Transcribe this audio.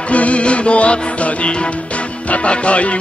の熱さに戦い。